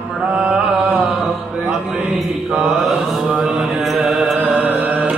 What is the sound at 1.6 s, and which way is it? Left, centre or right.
Mantra, centre.